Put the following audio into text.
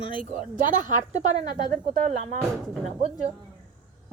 মাই god, যারা হাঁটতে পারে না তাদের কোথাও নামা উচিত না, বুঝছো?